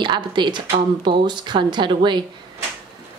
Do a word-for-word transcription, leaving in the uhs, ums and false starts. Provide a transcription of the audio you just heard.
Update on both contact way.